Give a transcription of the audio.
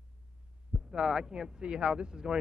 I can't see how this is going.